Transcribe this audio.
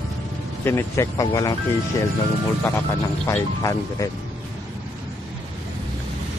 Chine-check pag walang face shield, mamumulta ka pa ng 500.